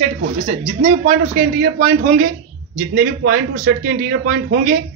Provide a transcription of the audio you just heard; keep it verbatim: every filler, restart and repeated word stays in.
Set को, जैसे जितने भी पॉइंट उसके इंटीरियर पॉइंट होंगे, जितने भी पॉइंट उस सेट के इंटीरियर पॉइंट होंगे।